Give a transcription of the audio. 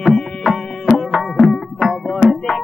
কবর।